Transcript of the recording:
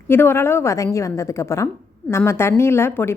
இது ஓரளவு வதங்கி வந்ததுக்கப்புறம் நம்ம தண்ணியில் பொடி